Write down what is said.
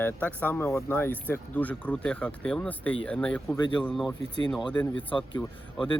Так само одна із цих дуже крутих активностей, на яку виділено офіційно 1%, 1.